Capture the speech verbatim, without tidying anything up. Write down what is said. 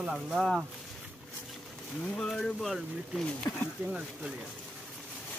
लागला. मंगळवारी ball meeting meeting आसतली.